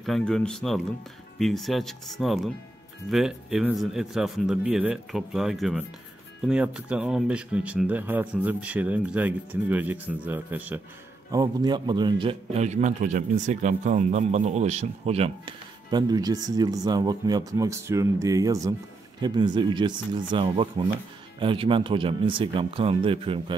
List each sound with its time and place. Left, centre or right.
0.0 s a man's voice: centre; by 23.5 s right